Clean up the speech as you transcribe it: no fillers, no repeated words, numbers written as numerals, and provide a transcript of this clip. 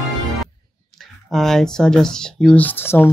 Alright, so I just used some